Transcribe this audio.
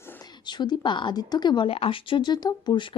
সুদীপা আদিত্যকে বলে, আশ্চর্য তো, পুরস্কার।